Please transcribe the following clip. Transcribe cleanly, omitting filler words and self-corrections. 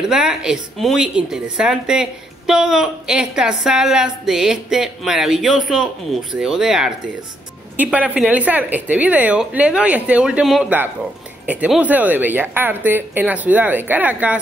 Verdad es muy interesante todas estas salas de este maravilloso Museo de Artes. Y para finalizar este video, le doy este último dato. Este Museo de Bellas Artes en la ciudad de Caracas.